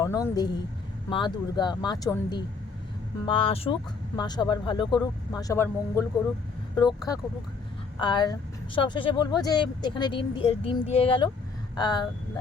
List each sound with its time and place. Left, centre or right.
0.0 s speech: centre